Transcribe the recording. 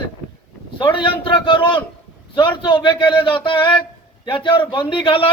षडयंत्र करून चर्च उभे केले जात आहेत, त्याच्यावर बंदी घाला.